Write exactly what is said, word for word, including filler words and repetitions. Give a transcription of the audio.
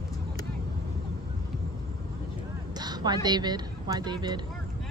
Why David? Why David?